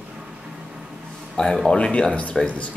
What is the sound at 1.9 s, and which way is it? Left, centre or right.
Speech, left.